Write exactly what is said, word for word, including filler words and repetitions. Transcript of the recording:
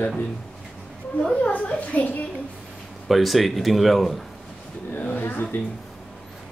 That in. No, he was always like this. But you say eating well. Yeah, he's eating.